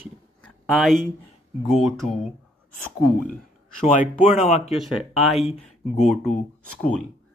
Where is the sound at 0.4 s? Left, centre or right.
Centre.